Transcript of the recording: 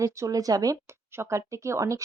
চলে যাবে। সকাল থেকে অনেক।